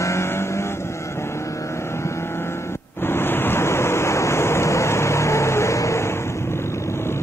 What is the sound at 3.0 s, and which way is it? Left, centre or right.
Waves, left.